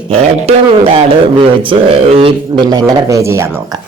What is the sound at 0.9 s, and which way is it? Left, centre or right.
A man's voice, right.